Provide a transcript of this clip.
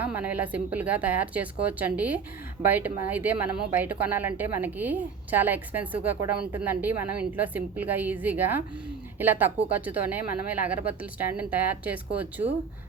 మనం ఇలా సింపుల్గా తయారు చేసుకోవచ్చండి. ఇదే మనము బయట కొనాలంటే మనకి చాలా ఎక్స్పెన్సివ్గా కూడా ఉంటుందండి. మనం ఇంట్లో సింపుల్గా ఈజీగా ఇలా తక్కువ ఖర్చుతోనే మనం ఇలా అగరబత్తుల స్టాండ్ని తయారు చేసుకోవచ్చు.